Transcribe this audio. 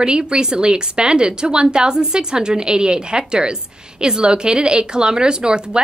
Recently expanded to 1,688 hectares, is located 8 kilometers northwest.